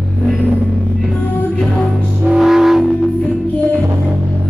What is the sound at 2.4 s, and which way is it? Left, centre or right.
Music, centre.